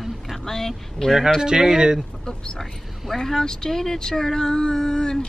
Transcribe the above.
Got my Warehouse Jaded. Oops, sorry. Warehouse Jaded shirt on.